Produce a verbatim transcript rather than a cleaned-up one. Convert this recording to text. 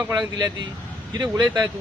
कोणाक दिल्या ती? कितें उलयताय तूं?